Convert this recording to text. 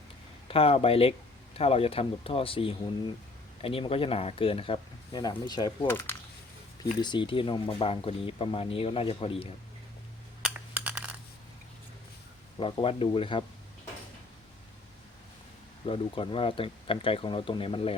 ถ้าใบเล็กถ้าเราจะทำกับท่อ4หุนอันนี้มันก็จะหนาเกินนะครับแนะนำให้ใช้พวก PVC ที่นมบางๆกว่านี้ประมาณนี้ก็น่าจะพอดีครับ เราก็วัดดูเลยครับ เราดูก่อนว่ากรรไกรของเราตรงไหนมันแหลม